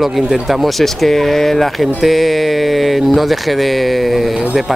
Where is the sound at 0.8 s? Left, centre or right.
Centre.